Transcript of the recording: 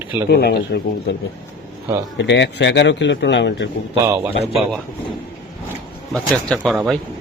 টুর্নামেন্টের কবুতর ভাই। হ্যাঁ। এটা 111 কিলো টুর্নামেন্টের কবুতর। বাবা রে বাবা, বাচ্চা কাচ্চা করা ভাই।